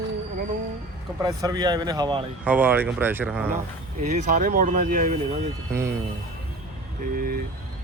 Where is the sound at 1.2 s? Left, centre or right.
Centre.